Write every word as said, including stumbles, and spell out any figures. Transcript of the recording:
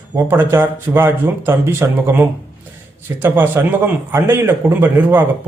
ஒப்படைச்சார் சிவாஜியும் தம்பி சண்முகமும். சித்தப்பா சண்முகம் அன்னையில குடும்ப நிர்வாக.